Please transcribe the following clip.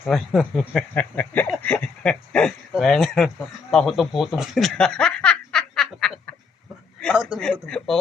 Ayan, pahutob-hutob. Pahutob-hutob.